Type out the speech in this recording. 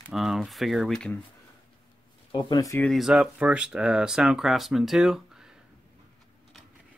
Figure we can open a few of these up. First, Soundcraftsman 2.